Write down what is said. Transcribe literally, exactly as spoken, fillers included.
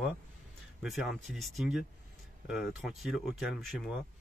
Me faire un petit listing euh, tranquille, au calme chez moi.